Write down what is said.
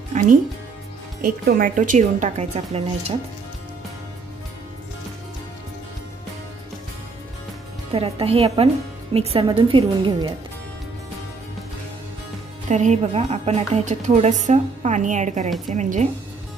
आणि एक टोमॅटो चिरून टाकायचा आपल्याला ह्याच्यात. तर आता हे आपण मिक्सरमधून फिरवून घेऊयात. तर हे बघा, आपण आता ह्याच्यात थोडंसं पाणी ॲड करायचं आहे, म्हणजे.